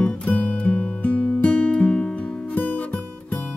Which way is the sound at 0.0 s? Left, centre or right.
Left.